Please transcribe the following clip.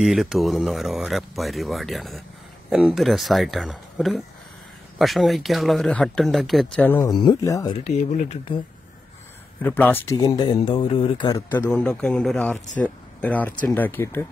തോന്നുന്ന ഓരോരോ പരിപാടിയാണിത്. എന്ത് രസമായിട്ടാണ് ഒരു ഭക്ഷണം കഴിക്കാനുള്ള ഒരു ഹട്ടുണ്ടാക്കി വെച്ചാണ്. ഒന്നുമില്ല, ഒരു ടേബിൾ ഇട്ടിട്ട് ഒരു പ്ലാസ്റ്റിക്കിന്റെ എന്തോ ഒരു കറുത്തത് കൊണ്ടൊക്കെ ഇങ്ങോട്ട് ഒരു ആർച്ച് ഉണ്ടാക്കിയിട്ട്.